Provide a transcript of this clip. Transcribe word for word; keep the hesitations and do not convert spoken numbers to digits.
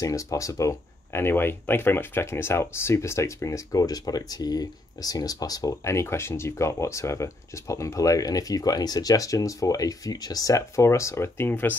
Soon as possible. Anyway, thank you very much for checking this out. Super stoked to bring this gorgeous product to you as soon as possible. Any questions you've got whatsoever, just pop them below. And if you've got any suggestions for a future set for us or a theme for a